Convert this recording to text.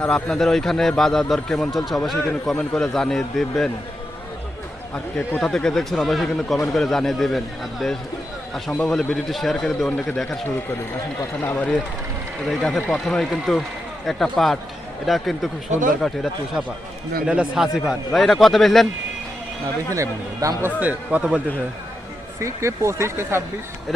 আর আপনাদের ওইখানে বাজার দর কেমন চলছে অবশ্যই কিন্তু কমেন্ট করে জানিয়ে দেবেন। আর কে কোথা থেকে দেখছেন অবশ্যই কিন্তু কমেন্ট করে জানিয়ে দেবেন। আর সম্ভব হলে ভিডিওটি শেয়ার করে দিয়ে অন্যকে দেখার সুযোগ করে দেবেন। এখন কথা না বাড়িয়ে এই গাছে প্রথমেই কিন্তু একটা পাট, এটা কিন্তু খুব সুন্দর কাঠ, এটা তুষা পাট, এটা হলো সাসি পাট। ভাই এটা কত বেচলেন? না বেশি নাই বন্ধু, দাম করছে। কত বলতেছে? কে 25 কে 26। এটা।